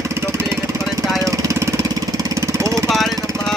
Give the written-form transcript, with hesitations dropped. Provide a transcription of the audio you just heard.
Doble ingat pa rin tayo. Uhupa rin ang baha.